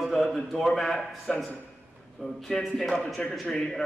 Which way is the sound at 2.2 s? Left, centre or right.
Left.